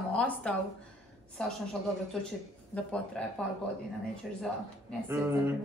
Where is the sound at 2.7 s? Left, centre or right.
Centre.